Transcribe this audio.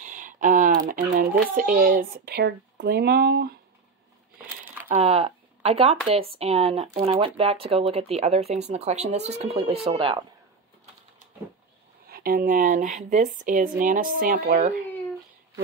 And then this is Perglimo. I got this, and when I went back to go look at the other things in the collection, this was completely sold out. And then this is Nana's Sampler.